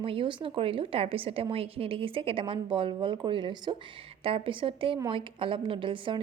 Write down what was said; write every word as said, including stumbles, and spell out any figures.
মই ইউজ নকৰিলোঁ। তাৰপিছতে মই এইখিনি দেখিছে, কেইটামান বল বল কৰি লৈছোঁ। তাৰপিছতে মই অলপ নুডলছৰ।